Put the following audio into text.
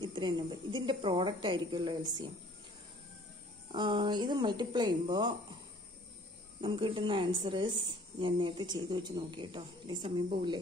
ഇത്രയും നമ്പർ. ഇതിന്റെ പ്രോഡക്റ്റ് ആയിരിക്കുമല്ലോ LCM. ഇത് മൾട്ടിപ്ലൈ ചെയ്യുമ്പോൾ നമുക്ക് കിട്ടുന്ന ആൻസർ is, ഞാൻ നേരത്തെ ചെയ്തു വെച്ച് നോക്കി കേട്ടോ, അല്ലെങ്കിൽ സമയം പോവില്ലേ.